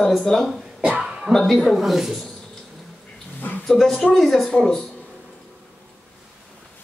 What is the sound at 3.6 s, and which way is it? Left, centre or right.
Speech, centre.